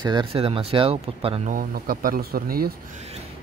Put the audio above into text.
Cederse demasiado, pues para no capar los tornillos.